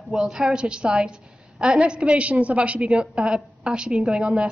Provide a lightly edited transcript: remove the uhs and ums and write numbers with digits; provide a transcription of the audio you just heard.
World Heritage Site. And excavations have actually been going on there